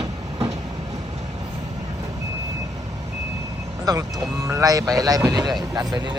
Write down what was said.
มันต้องถมไล่ไปไล่ไปเรื่อยๆ ดันไปเรื่อยๆ